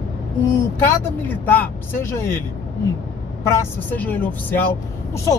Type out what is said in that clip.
Cada militar, seja ele um praça, seja ele um oficial, um soldado,